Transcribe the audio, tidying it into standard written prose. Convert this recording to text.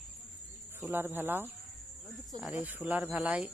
Solar ভেলা। আর এই solar ভেলায়।